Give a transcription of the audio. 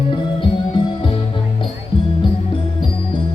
(no speech)